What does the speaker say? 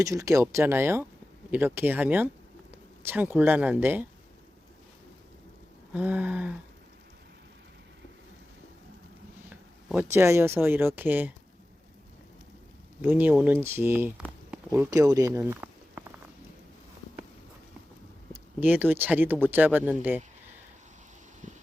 줄 게 없잖아요. 이렇게 하면 참 곤란한데. 어찌하여서 이렇게 눈이 오는지 올겨울에는. 얘도 자리도 못 잡았는데.